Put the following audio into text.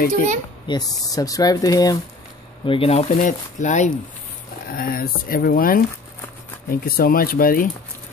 To him? Yes, subscribe to him. We're gonna open it live as everyone. Thank you so much, buddy.